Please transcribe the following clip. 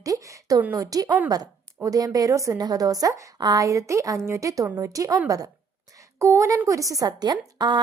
1599. Udayamperoor സുന്നഹദോസ് 1599. കൂനൻ കുരിശ് സത്യം.